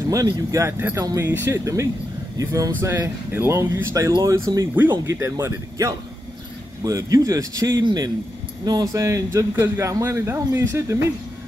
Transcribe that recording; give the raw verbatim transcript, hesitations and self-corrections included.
Money you got, that don't mean shit to me. You feel what I'm saying? As long as you stay loyal to me, we gonna get that money together. But if you just cheating and, you know what I'm saying, just because you got money, that don't mean shit to me.